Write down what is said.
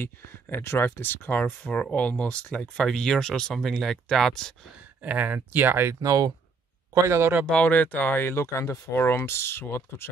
drive this car for almost like 5 years or something like that. And yeah, I know quite a lot about it. I look on the forums what to